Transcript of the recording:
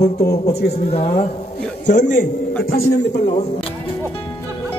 또 모시겠습니다. 저 언니, 타신 언니 빨리 나와.